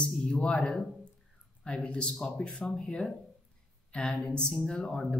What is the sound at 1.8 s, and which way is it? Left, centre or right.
Speech, centre.